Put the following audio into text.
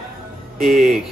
E.